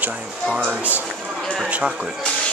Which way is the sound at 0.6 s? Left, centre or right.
Right.